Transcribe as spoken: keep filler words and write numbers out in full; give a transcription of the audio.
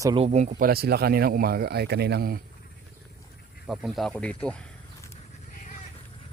Sulubong ko pala sila kaninang umaga, ay kaninang papunta ako dito.